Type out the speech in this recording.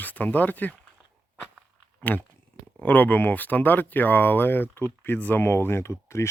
В стандарті. Робимо в стандарті, але тут під замовлення. Тут трішки.